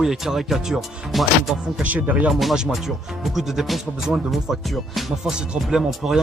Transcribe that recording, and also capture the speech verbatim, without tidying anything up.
Et caricature. Ma haine d'enfant cachée derrière mon âge mature. Beaucoup de dépenses, pas besoin de vos factures. Ma face est trop blême, on peut rien.